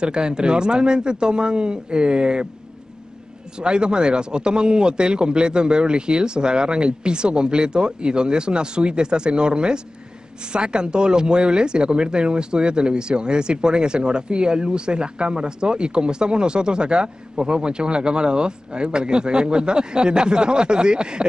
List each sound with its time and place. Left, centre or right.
0.0 s speech: right
3.5 s speech: right